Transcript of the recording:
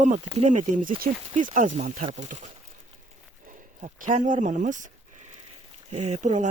Bilemediğimiz için biz az mantar bulduk. Bak, kendi ormanımız buralar.